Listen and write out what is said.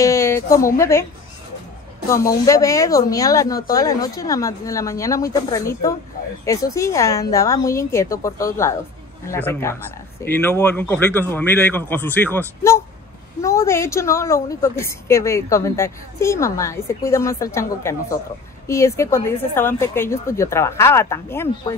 Como un bebé. Como un bebé, dormía toda la noche, en la mañana muy tempranito. Eso sí, andaba muy inquieto por todos lados en la recámara. Sí. ¿Y no hubo algún conflicto en su familia ahí con sus hijos? No, no, de hecho no, lo único que sí que me comentar, sí, mamá, y se cuida más al chango que a nosotros. Y es que cuando ellos estaban pequeños, pues yo trabajaba también, pues.